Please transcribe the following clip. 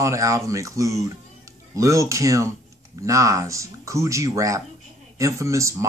On the album include Lil Kim, Nas, Kool G Rap, Infamous.